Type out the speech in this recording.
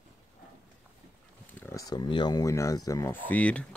There are some young winners them a feed.